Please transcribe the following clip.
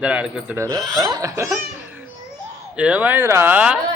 ఇద్దరు ఆడుకుంటున్నారు. ఏమైందిరా?